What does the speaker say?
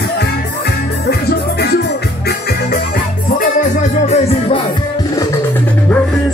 Tamo junto, tamo junto. Solta a voz mais uma vez, hein, vai. Eu fiz.